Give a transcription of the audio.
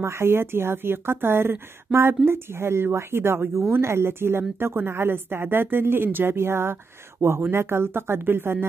حياتها في قطر مع ابنتها الوحيدة عيون التي لم تكن على استعداد لإنجابها، وهناك التقت بالفنان.